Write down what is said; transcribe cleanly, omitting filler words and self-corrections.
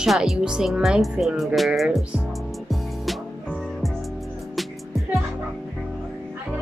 Siya using my fingers.